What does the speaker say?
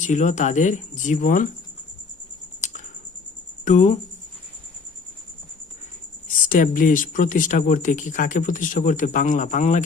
ছিল তাদের জীবন, two establish, প্রতিষ্ঠা করতে। কি, কাকে প্রতিষ্ঠা করতে? বাংলা। বাংলাকে।